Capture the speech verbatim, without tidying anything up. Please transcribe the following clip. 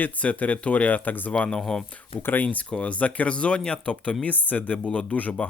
Це територія так званого українського Закерзоння, тобто місце, де було дуже багато.